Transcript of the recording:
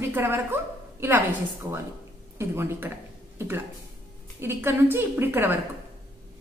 ఇక్కడ వరకు ఇలా వేసేసుకోవాలి. ఇదిగోండి ఇక్కడ ఇట్లా, ఇది ఇక్కడ నుంచి ఇప్పుడు ఇక్కడ వరకు.